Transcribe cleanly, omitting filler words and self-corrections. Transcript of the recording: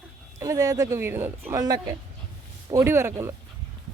എന്റെ ദേഹത്തൊക്കെ വീഴുന്നത് മണ്ണൊക്കെ പൊടി പറക്കുന്നു.